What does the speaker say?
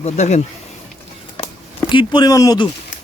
দেখেন কি পরিমাণ মধু।